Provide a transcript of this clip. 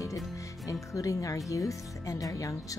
Including our youth and our young children.